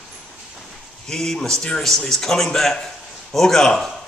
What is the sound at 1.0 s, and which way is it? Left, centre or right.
A man's voice, centre.